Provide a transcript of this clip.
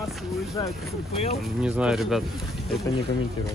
Не знаю, ребят, это не комментирую.